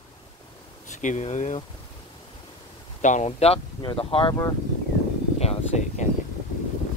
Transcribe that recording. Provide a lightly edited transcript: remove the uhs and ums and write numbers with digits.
Scooby-Doo. Donald Duck near the harbor. Can't see it, can you?